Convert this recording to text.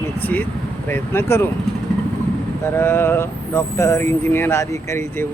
निश्चित प्रयत्न करू. तर डॉक्टर, इंजिनियर, अधिकारी जे.